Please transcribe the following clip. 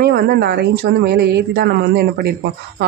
வந்து அந்த அரை இன்ச் வந்து மேலே ஏற்றி தான் நம்ம வந்து என்ன பண்ணியிருப்போம்.